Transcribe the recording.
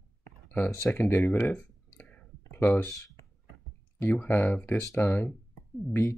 second derivative, plus you have this time b